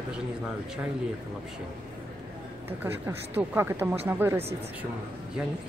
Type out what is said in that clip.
Даже не знаю, чай ли это вообще. Так а что, как это можно выразить? В общем, я